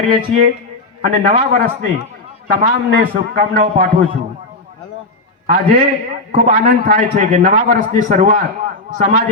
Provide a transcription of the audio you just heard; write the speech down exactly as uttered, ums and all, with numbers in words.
કરીએ છીએ અને નવા વર્ષની તમામને શુભકામનાઓ પાઠવું છું. આજે ખૂબ આનંદ થાય છે કે નવા વર્ષની શરૂઆત સમાજ.